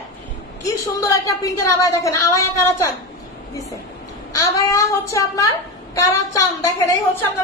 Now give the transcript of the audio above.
কি সুন্দর একটা প্রিন্টের আবায়া দেখেন, আবায়া কারাচান দিছে। আবায়া হচ্ছে আপনার কারাচান, দেখেন এই হচ্ছে আপনার।